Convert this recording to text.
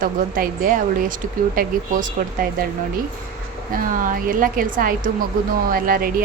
ತಗೊತಾ ಇದ್ದೆ. ಅವಳು ಎಷ್ಟು ಕ್ಯೂಟಾಗಿ ಪೋಸ್ ಕೊಡ್ತಾ ಇದ್ದಾಳೆ ನೋಡಿ. ಎಲ್ಲ ಕೆಲಸ ಆಯಿತು, ಮಗುನೂ ಎಲ್ಲ ರೆಡಿ.